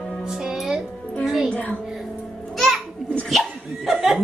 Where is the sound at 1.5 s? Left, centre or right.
Left.